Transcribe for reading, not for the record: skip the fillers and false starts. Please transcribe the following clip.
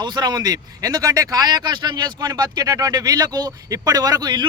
అవసరం ఉంది. ఎందుకంటే కాయకష్టం చేసుకొని బతికేటటువంటి వీళ్లకు ఇప్పటి వరకు ఇల్లు.